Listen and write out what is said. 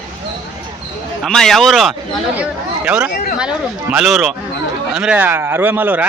ಅಮ್ಮ, ಯಾವೂರು? ಯಾವೂರು? ಮಲೂರು. ಅಂದ್ರೆ ಅರ್ವೆ ಮಲೂರಾ?